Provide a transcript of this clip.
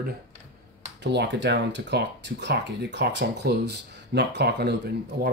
To lock it down, to cock it. It cocks on close, not cock on open. A lot